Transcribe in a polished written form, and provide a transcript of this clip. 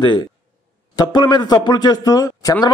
తప్పుల మీద తప్పులు చేస్తూ చంద్రబాబు.